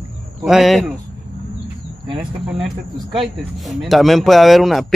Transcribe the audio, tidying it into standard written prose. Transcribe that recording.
Ponételos. Tienes que ponerte tus caites. También puede haber una.